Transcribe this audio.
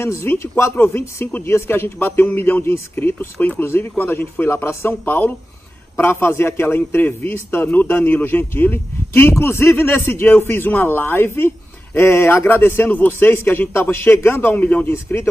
Menos 24 ou 25 dias que a gente bateu 1 milhão de inscritos. Foi inclusive quando a gente foi lá para São Paulo para fazer aquela entrevista no Danilo Gentili, que inclusive nesse dia eu fiz uma live agradecendo vocês que a gente estava chegando a 1 milhão de inscritos.